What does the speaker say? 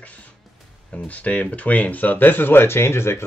And stay in between. So this is what it changes it, because